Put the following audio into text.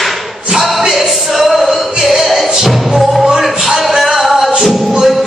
300석의 지목을 받아 죽은.